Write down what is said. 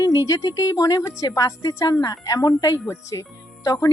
নিজে থেকেই মনে হচ্ছে বাঁচতে চান না, এমনটাই হচ্ছে। তখন।